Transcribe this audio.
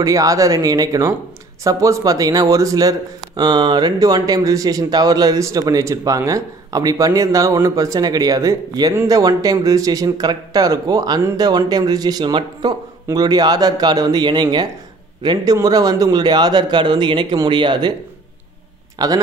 உங்களுடைய ஆதார் எண்ணை இணைக்கணும். சப்போஸ் பார்த்தீங்கன்னா ஒரு சிலர் ரெண்டு one time registration தவறில் ரிஜிஸ்டர் பண்ணி வச்சுருப்பாங்க. அப்படி பண்ணியிருந்தாலும் ஒன்றும் பிரச்சனை கிடையாது. எந்த one time registration கரெக்டாக இருக்கோ அந்த one time registration மட்டும் உங்களுடைய ஆதார் கார்டு வந்து இணைங்க. ரெண்டு முறை வந்து உங்களுடைய ஆதார் கார்டு வந்து இணைக்க முடியாது. அதனால்.